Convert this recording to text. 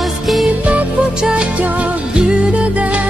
Az, ki megbocsátja bűnödet.